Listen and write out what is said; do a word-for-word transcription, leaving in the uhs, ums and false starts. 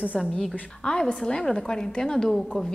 Seus amigos. Ai, você lembra da quarentena do Covid?